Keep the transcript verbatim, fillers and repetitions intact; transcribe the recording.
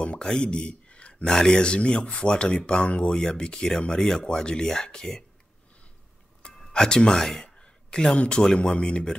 Mkaidi na aliazimia kufuata mipango ya Bikira Maria kwa ajili yake. Hatimaye kila mtu alimwamini.